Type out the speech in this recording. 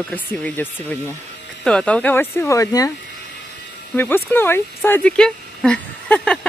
Красиво идет сегодня. Кто-то у кого сегодня выпускной в садике.